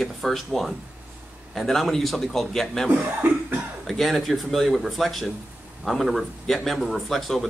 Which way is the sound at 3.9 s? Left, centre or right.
Centre.